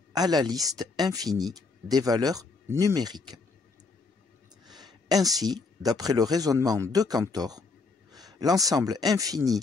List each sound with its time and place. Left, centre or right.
0.1 s speech: centre
4.6 s speech: centre